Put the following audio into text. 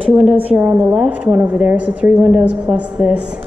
Two windows here on the left, one over there, so three windows plus this.